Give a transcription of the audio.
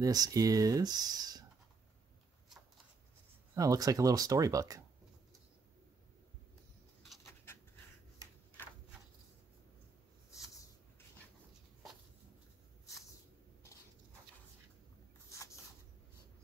This is, oh, looks like a little storybook.